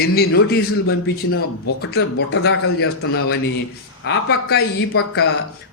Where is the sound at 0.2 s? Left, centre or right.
Left.